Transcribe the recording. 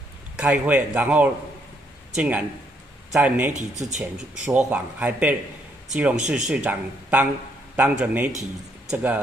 开会，然后竟然在媒体之前说谎，还被基隆市市长当着媒体这个。